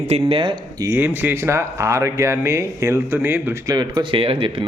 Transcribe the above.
తిన్నా ఏం చేసినా ఆరోగ్యాన్ని హెల్త్ని దృష్టిలో పెట్టుకొని చేయాలని చెప్పింది.